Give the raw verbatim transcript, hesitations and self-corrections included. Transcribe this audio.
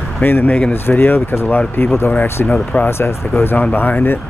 Mainly making this video because a lot of people don't actually know the process that goes on behind it.